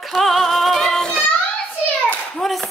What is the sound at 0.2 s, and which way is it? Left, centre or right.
Music, centre.